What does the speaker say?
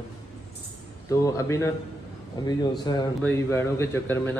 तो अभी जो भाई वैड़ों के चक्कर में ना।